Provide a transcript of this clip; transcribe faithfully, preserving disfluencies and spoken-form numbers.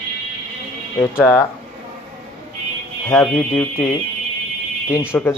এটা heavy duty তিনশো KG.